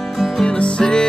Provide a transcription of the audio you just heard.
In a